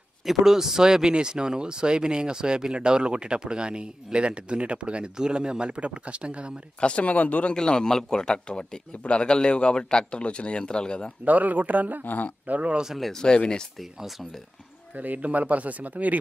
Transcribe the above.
ఇప్పుడు సోయాబీన్ వేసినావు నువ్వు, సోయాబీన్ ఏంగా సోయాబీన్లో డవర్లు కొట్టేటప్పుడు కానీ లేదంటే దున్నేటప్పుడు కానీ దూరాల మీద మలిపేటప్పుడు కష్టం కదా మరి? కష్టమే, కొంచెం దూరంకి వెళ్ళినా మలుపుకోవాలి ట్రాక్టర్ బట్టి. ఇప్పుడు అరగలు లేవు కాబట్టి ట్రాక్టర్లు వచ్చిన యంత్రాలు కదా. డవర్లు కొట్టరా? డవర్లు కూడా అవసరం లేదు సోయాబీన్ వేస్తే. అవసరం లేదు. ఒకవేళ ఎడ్లు మలపాల్సి వస్తే మాత్రం.